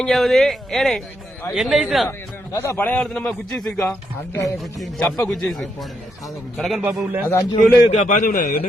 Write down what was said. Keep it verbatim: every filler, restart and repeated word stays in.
எங்கேயாவது ஏனே என்ன ஐஸ் தான்? தாத்தா, பழைய காலத்துல நம்ம குச்சி ஐஸ் இருக்கா? அந்த குச்சி. சப்ப குச்சி ஐஸ் கடகன் பாப்பா உள்ள. அது அஞ்சு உள்ள இருக்கா, பாத்து.